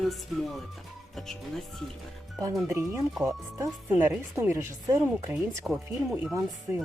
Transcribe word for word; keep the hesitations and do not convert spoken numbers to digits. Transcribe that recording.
Смолета та Джона Сільвера. Пан Андрієнко став сценаристом і режисером українського фільму «Іван Сила».